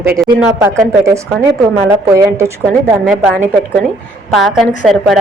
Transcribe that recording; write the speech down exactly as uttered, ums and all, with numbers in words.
దీన్ని ఒక పక్కన పెట్టేసుకొని ఇప్పుడు మళ్ళీ పొయ్యి అంటించుకొని దాని మీద బాణీ పెట్టుకొని పాకానికి సరిపడా.